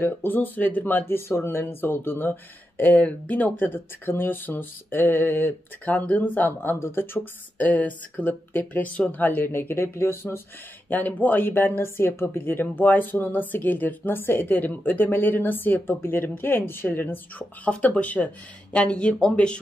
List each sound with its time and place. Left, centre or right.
0.0 s speech: left
10.9 s speech: left
17.6 s speech: centre